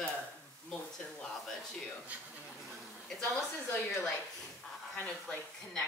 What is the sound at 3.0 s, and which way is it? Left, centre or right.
Speech, centre.